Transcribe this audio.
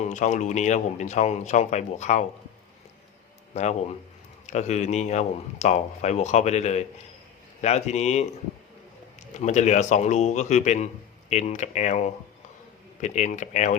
ช่องรูนี้นะผมเป็นช่องไฟบวกเข้า นะครับผม ก็คือนี่ครับผมต่อไฟบวกเข้าไปได้เลย แล้วทีนี้ มันจะเหลือ 2 รูก็คือเป็น N กับ L เป็น N กับ L.